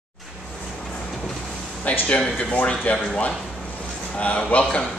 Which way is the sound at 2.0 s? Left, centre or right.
Left.